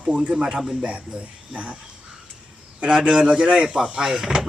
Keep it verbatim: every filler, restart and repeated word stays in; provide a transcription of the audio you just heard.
ปูนขึ้นมาทำเป็นแบบเลยนะฮะ เวลาเดินเราจะได้ปลอดภัย